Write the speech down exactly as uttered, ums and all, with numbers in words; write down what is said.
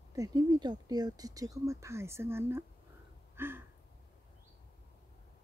แต่นี่มีดอกเดียวเจเจก็มาถ่ายซะงั้นนะ